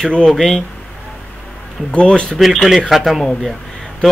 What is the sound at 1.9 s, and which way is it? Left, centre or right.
Speech, left.